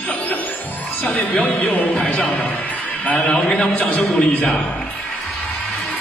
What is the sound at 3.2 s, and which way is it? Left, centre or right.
Speech, centre.